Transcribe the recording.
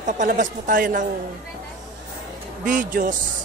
Papalabas po tayo ng videos.